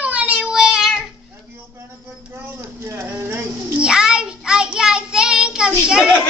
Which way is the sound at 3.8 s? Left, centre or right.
Centre.